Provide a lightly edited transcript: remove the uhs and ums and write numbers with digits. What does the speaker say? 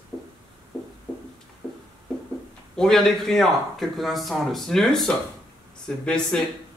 On vient d'écrire quelques instants le sinus, c'est BC.